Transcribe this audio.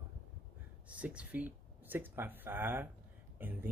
6 feet, 6 by 5, and then.